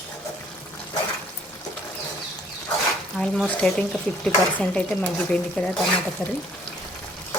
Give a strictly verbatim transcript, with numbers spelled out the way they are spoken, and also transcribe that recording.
Almost అయితే ఇంకా fifty percent అయితే మగ్గిపోయింది కదా టమాటా కర్రీ.